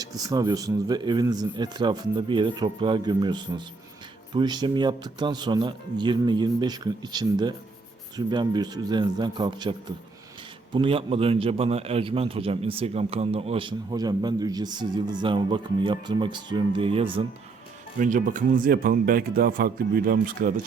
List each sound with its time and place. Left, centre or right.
0.0 s a man's voice: centre
18.0 s speech: right